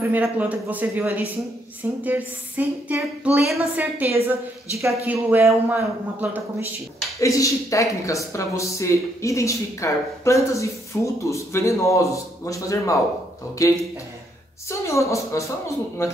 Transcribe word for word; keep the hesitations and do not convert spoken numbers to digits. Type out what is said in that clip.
Primeira planta que você viu ali sem, sem ter, sem ter plena certeza de que aquilo é uma, uma planta comestível. Existem técnicas para você identificar plantas e frutos venenosos que vão te fazer mal, tá ok? É. Se não me engano, nós, nós falamos.